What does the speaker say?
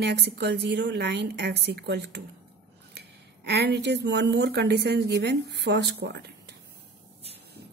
X equal 0, line x equal 2, and it is one more condition is given, first quadrant.